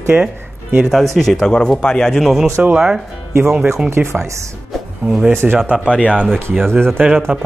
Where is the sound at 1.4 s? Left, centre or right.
Centre.